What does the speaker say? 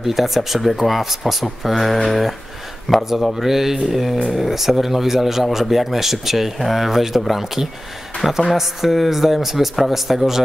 Rehabilitacja przebiegła w sposób bardzo dobry. Sewerynowi zależało, żeby jak najszybciej wejść do bramki. Natomiast zdajemy sobie sprawę z tego, że